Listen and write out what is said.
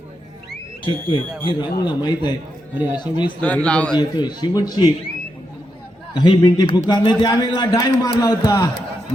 शकतोय हे राहुलला माहित आहे आणि अशा वेळेस तो रेडवरती येतोय. शेवटची काही मिनिटे पुकारले, त्यावेळेला डाईव्ह मारला होता.